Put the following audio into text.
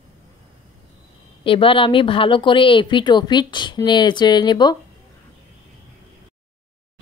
এবার আমি ভালো করে এপিট ওপিট নেড়ে চেড়ে নেব।